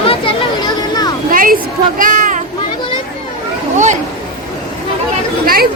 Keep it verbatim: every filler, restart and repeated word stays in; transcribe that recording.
गाईस, बघा. बोल गाईस.